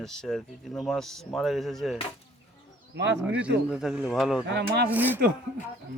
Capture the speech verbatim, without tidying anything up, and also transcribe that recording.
এসছে আর কি, কিন্তু মাছ মারা গেছে যে। মাছ মৃত। জিন্দা থাকলে ভালো হতো। হ্যাঁ, মাছ মৃত।